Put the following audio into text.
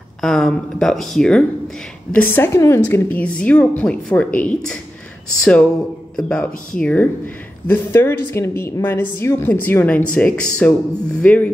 About here. The second one is going to be 0.48, so about here. The third is going to be minus 0.096, so very,